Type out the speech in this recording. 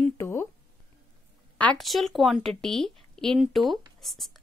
Into actual quantity into.